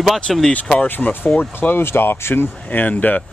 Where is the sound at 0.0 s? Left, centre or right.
Centre.